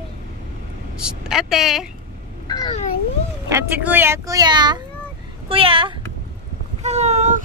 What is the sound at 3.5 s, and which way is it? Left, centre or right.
Speech, centre.